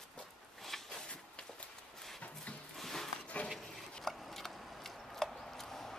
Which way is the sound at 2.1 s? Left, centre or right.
Left.